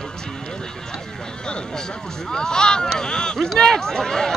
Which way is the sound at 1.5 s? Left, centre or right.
Left.